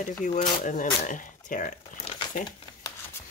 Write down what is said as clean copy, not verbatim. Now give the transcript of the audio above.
If you will, and then I tear it. See?